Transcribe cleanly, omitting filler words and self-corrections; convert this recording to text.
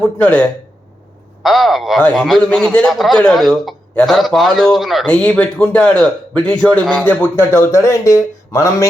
పుట్టినాడే. హిందువులు మింగితేనే పుట్టాడు. ఎదర పాలు నెయ్యి పెట్టుకుంటాడు. బ్రిటిష్ వాడు మింగితే పుట్టినట్టు అవుతాడే ఏంటి? మనం.